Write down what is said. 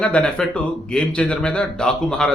దాని effect game changer మీద, డాకు మహారాజ్.